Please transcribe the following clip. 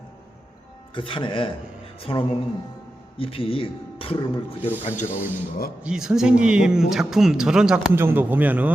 그 산에 소나무는 잎이 푸르름을 그대로 간직하고 있는 거. 이 선생님 작품 저런 작품 정도 보면은.